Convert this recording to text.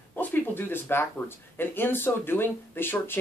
Most people do this backwards, and in so doing, they shortchange.